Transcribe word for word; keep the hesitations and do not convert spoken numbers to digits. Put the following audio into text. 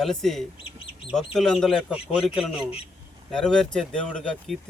కలిసి భక్తులందరి యొక్క కోరికలను నెరవేర్చే దేవుడిగా కీర్తి.